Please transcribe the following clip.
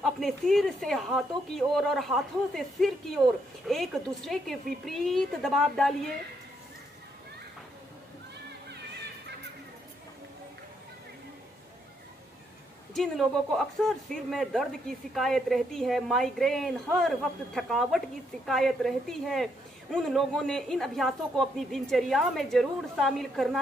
अपने सिर से हाथों की ओर और हाथों से सिर की ओर एक दूसरे के विपरीत दबाव डालिए। जिन लोगों को अक्सर सिर में दर्द की शिकायत रहती है, माइग्रेन, हर वक्त थकावट की शिकायत रहती है, उन लोगों ने इन अभ्यासों को अपनी दिनचर्या में जरूर शामिल करना।